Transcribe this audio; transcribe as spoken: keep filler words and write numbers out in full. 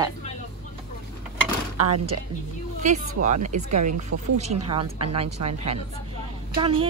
And this one is going for fourteen pounds and ninety-nine pence. Down here.